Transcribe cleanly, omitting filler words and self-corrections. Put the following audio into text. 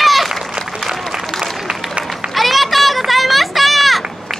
ありがとうございました。